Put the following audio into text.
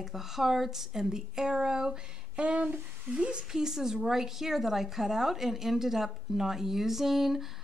The hearts and the arrow, and these pieces right here that I cut out and ended up not using.